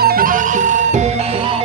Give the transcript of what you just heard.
(no speech)